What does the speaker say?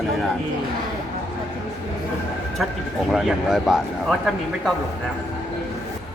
ในงาน ChatGPT องค์ละ100 บาทนะครับ อ๋อถ้ามีไม่ต้องโหลดแล้ว